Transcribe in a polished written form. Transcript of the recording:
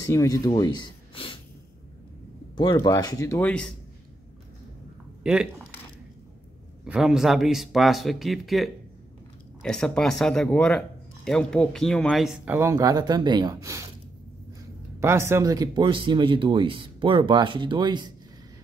Cima de 2, por baixo de 2. E vamos abrir espaço aqui, porque essa passada agora é um pouquinho mais alongada também, ó. Passamos aqui por cima de 2, por baixo de 2.